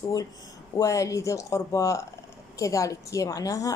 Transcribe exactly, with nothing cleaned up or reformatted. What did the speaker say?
ولذي القربى كذلك هي معناها.